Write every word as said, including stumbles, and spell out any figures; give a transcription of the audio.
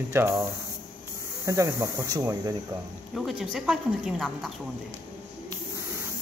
진짜 현장에서 막 고치고 막 이러니까. 여기 지금 쇠파이프 느낌이 나면 딱 좋은데.